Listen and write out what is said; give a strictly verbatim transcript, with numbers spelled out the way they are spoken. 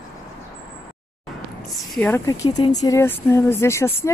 Сферы какие-то интересные. Но здесь сейчас снег.